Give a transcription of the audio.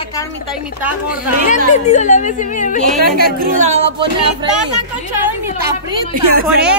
Sacar mitad y mitad, gorda. No he entendido la vez, mira. Es que cruda la va a poner a freír. Mitad sancochada y mitad frita. Por